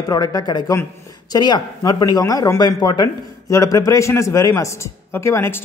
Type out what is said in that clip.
ப்ராடக்டாக கிடைக்கும். சரியா? நோட் பண்ணிக்கோங்க, ரொம்ப இம்பார்ட்டன்ட். இதோட preparation is very must. ஓகேவா? நெக்ஸ்ட்.